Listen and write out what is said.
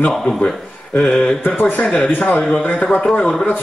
No, dunque, per poi scendere a 19,34 euro per azione.